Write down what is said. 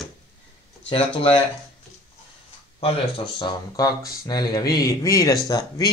Siellä tulee, paljon tossa on? 2, 4, 5, 5.